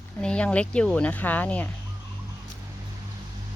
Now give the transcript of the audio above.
อันนี้ยังเล็กอยู่นะคะเนี่ย